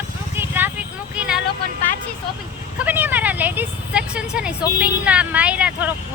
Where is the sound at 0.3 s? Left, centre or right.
Centre.